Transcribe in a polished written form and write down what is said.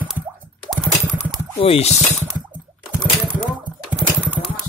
Wis.